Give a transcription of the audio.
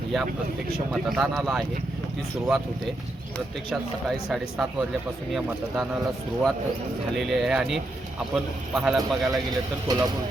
या प्रत्यक्ष मतदानाला आहे ती सुरुवात होते. प्रत्यक्षात सकाळी 7:30 वाजल्यापासून या मतदानाला सुरुवात झालेली आहे आणि आपण बघायला गेलं तर कोल्हापूर.